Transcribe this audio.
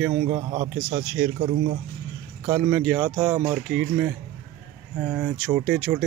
आऊँगा, आपके साथ शेयर करूँगा। कल मैं गया था मार्केट में, छोटे छोटे।